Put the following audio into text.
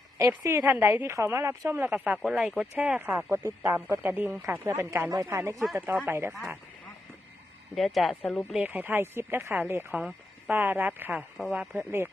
FC ท่านใดที่เขามารับชมแล้วก็ฝากกดไลค์กดแชร์ค่ะ กดติดตามกดกระดิ่งค่ะ เพื่อเป็นการบ่พลาดในคลิปต่อๆไปเด้อค่ะ เดี๋ยวจะสรุปเลขให้ท้ายคลิปนะคะเลขของป้ารัฐค่ะ เพราะว่าเพื่อเลข